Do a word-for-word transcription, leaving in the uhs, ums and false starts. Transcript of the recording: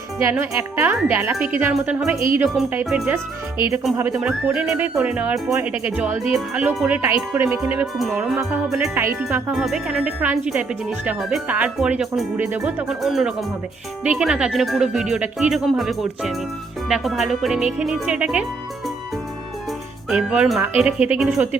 যেন একটা ডেলা পেকে যাওয়ার মতন হবে, এই রকম টাইপের। জাস্ট এইরকমভাবে তোমরা করে নেবে। করে নেওয়ার পর এটাকে জল দিয়ে ভালো করে টাইট করে মেখে নেবে। খুব নরম মাখা হবে না, টাইটই মাখা হবে, কেন এটা ক্রাঞ্চি টাইপের জিনিসটা হবে। তারপরে যখন গুঁড়ে দেবো তখন অন্যরকম হবে। দেখে না তার জন্য পুরো ভিডিওটা কীরকমভাবে করছি আমি। দেখো ভালো করে মেখে নিচ্ছি এটাকে। এরপর মা এটা খেতে কিন্তু সত্যি।